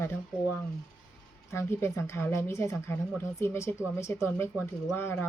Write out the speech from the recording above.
ทั้งปวง ทั้งที่เป็นสังขารและมิใช่สังขารทั้งหมดทั้งสิ้น ไม่ใช่ตัวไม่ใช่ตน ไม่ควรถือว่าเรา